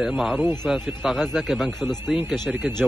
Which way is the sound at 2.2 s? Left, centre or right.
Right.